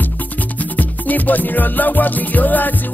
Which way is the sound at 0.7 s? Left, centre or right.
Left.